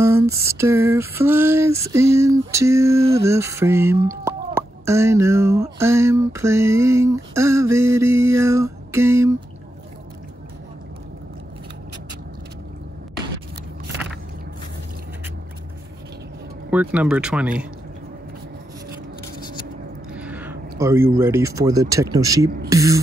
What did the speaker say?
Monster flies into the frame. I know I'm playing a video game. Work number 20. Are you ready for the Techno Sheep?